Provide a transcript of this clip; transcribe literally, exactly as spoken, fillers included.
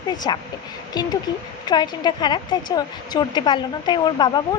চাপবে, কিন্তু কি টয় ট্রেনটা খারাপ, তাই চড়তে পারলো না। তাই ওর বাবা বল।